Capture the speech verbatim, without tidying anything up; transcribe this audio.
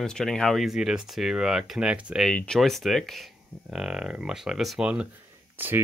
Demonstrating how easy it is to uh, connect a joystick, uh, much like this one, to